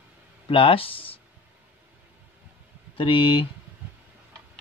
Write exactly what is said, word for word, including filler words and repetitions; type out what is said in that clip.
plus three.